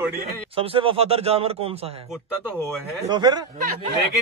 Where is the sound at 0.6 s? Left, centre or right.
Centre.